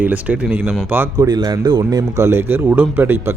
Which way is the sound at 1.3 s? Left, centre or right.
Right.